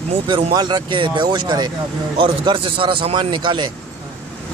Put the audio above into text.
मुंह पे रुमाल रख के बेहोश करे और घर से सारा सामान निकाले।